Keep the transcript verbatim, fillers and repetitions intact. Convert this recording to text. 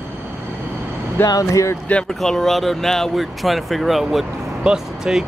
Down here, Denver, Colorado. Now we're trying to figure out what bus to take.